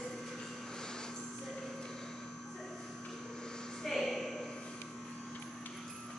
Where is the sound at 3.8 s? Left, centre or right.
Centre.